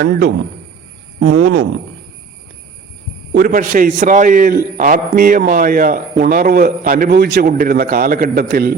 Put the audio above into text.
2ഉം 3ഉം ഒരു പക്ഷേ ഇസ്രായേൽ ആത്മീയമായ ഉണർവ് അനുഭവിച്ചു കൊണ്ടിരുന്ന കാലഘട്ടത്തിൽ.